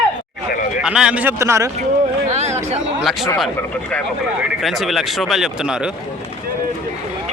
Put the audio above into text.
అన్న, ఎంత చెప్తున్నారు? 1,00,000 రూపాయలు. ఫ్రెండ్స్, ఇవి 1,00,000 రూపాయలు చెప్తున్నారు.